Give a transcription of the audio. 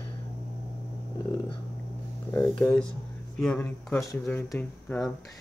Alright guys, if you have any questions or anything,